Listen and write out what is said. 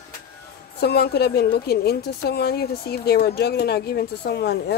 Someone could have been looking into someone here to see if they were juggling or giving to someone else.